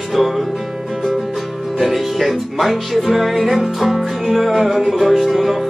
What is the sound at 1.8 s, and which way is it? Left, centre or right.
Music, centre.